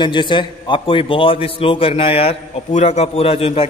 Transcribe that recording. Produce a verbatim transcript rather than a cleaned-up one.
Lunges है, आपको ये बहुत ही स्लो करना है यार, और पूरा का पूरा जो इम्पैक्ट।